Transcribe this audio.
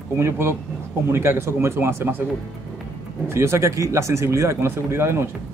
¿Cómo yo puedo comunicar que esos comercios van a ser más seguros? Si yo sé que aquí la sensibilidad con la seguridad de noche,